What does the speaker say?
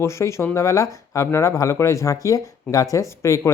অবশ্যই সন্ধ্যাবেলা আপনারা ভালো করে ঝাঁকিয়ে গাছে স্প্রে করে।